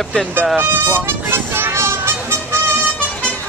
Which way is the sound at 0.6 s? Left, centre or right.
Right.